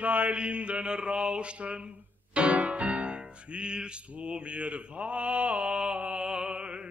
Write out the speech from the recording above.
Drei Linden rauschten, fielst du mir Wein.